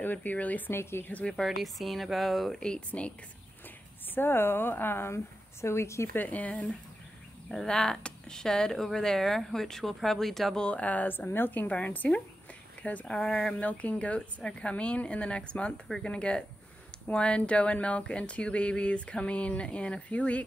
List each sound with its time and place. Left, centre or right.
0.0 s a woman's voice: left
1.3 s speech: centre
4.1 s a woman's voice: left
6.1 s a woman's voice: centre
13.1 s speech: centre